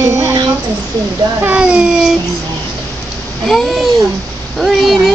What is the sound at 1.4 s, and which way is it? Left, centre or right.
Speech, centre.